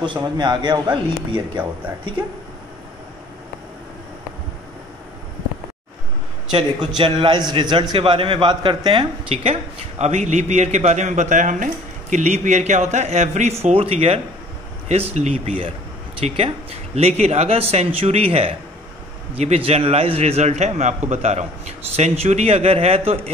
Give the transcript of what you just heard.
समझ में आ गया होगा लीप ईयर क्या होता है, ठीक है। चलिए कुछ जनरलाइज रिजल्ट्स के बारे में बात करते हैं, ठीक है। अभी लीप ईयर के बारे में बताया हमने कि लीप ईयर क्या होता है, every fourth year is leap year, ठीक है। लेकिन अगर सेंचुरी है, ये भी जनरलाइज रिजल्ट है, मैं आपको बता रहा हूँ, सेंचुरी अगर है तो।